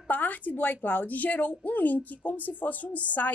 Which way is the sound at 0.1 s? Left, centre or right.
Left.